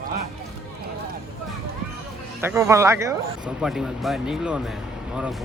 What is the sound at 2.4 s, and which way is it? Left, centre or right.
Speech, centre.